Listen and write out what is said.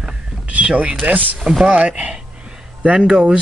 To show you this, but then goes